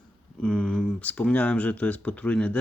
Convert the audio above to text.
Wspomniałem, że to jest potrójny.